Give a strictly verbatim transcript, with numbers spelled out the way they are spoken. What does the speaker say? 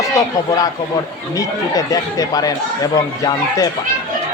খবরাখবর নিজ চোখে দেখতে পারেন এবং জানতে পারেন।